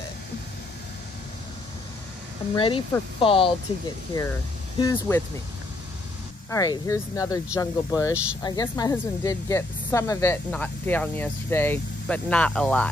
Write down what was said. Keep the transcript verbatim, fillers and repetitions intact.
I'm ready for fall to get here. Who's with me? All right, here's another jungle bush. I guess my husband did get some of it knocked down yesterday, but not a lot.